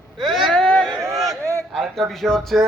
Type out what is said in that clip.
আরেকটা বিষয় হচ্ছে।